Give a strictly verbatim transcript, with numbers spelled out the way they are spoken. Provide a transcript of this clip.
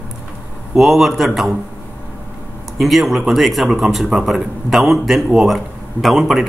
Over the down. இங்கேயே உங்களுக்கு வந்து எக்ஸாம்பிள் காமிச்சிருப்பாங்க பாருங்க. டவுன் தென் ஓவர், டவுன் பண்ணிட்டு.